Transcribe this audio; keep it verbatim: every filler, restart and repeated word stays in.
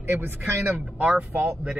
It was kind of our fault that